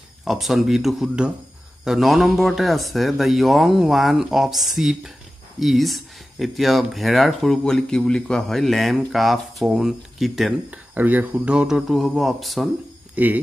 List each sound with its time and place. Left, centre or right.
0.2 s speech: centre
7.4 s speech: centre
10.7 s speech: right
11.9 s speech: centre
13.1 s speech: right